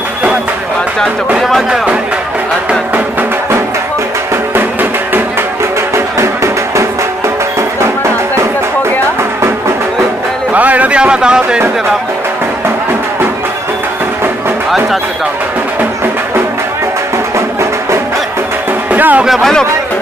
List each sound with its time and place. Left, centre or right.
5.9 s music: right
10.5 s a sound: right
18.9 s music: right
19.2 s a man's voice: centre